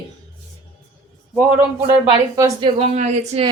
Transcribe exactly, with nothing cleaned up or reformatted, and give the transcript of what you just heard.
বহরমপুরের বাড়ির পাশ দিয়ে গঙ্গা গেছে।